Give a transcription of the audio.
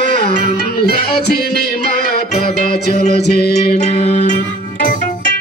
Lakshmi मातादा च्योल्जी।